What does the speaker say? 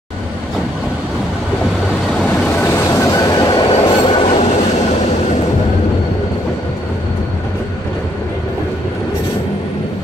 (no speech)